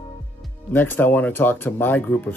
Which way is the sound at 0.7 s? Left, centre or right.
Left.